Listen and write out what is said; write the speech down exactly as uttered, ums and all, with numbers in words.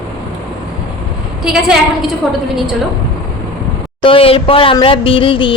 ঠিক আছে, এখন কিছু ফটো তুলে নিয়ে চলো। তো এরপর আমরা বিল দিয়ে।